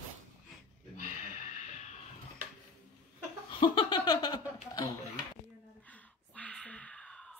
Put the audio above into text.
Wow.